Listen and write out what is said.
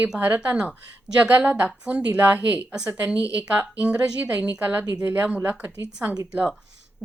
भारतानं जगाला दाखवून दिलं आहे, असं त्यांनी एका इंग्रजी दैनिकाला दिलेल्या मुलाखतीत सांगितलं.